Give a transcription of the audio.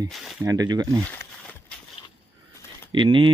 Ini ada juga nih. Ini